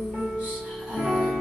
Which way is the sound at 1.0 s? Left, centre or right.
Centre.